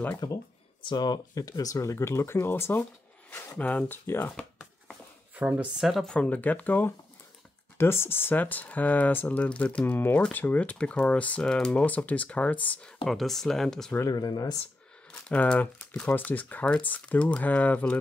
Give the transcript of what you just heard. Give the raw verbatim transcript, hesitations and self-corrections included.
Likable. So it is really good looking also. And yeah, from the setup, from the get-go, this set has a little bit more to it because uh, most of these cards, oh, this land is really, really nice. Uh, because these cards do have a little